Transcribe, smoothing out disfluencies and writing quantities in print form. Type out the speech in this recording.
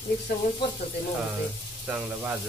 Mix होऊन परतते मग ते. चांगलं भाज.